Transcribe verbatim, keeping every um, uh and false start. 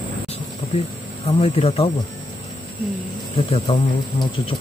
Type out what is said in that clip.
Tapi kami tidak tahu, Pak. Hmm. Saya tidak tahu mau, mau cucuk.